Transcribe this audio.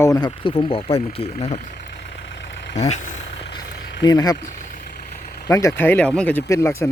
นะครับ คือผมบอกไปเมื่อกี้นะครับ นี่นะครับ หลังจากไถแล้วมันก็จะเป็นลักษณะ